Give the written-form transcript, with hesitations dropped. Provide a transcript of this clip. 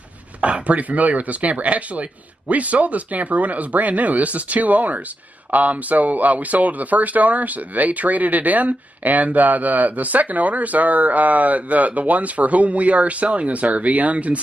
I'm pretty familiar with this camper. Actually, we sold this camper when it was brand new. This is two owners. So we sold to the first owners, they traded it in, and the second owners are the ones for whom we are selling this RV on.